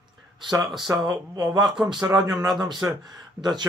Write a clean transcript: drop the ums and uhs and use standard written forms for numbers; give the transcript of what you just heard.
Sa ovakvom saradnjom nadam se da će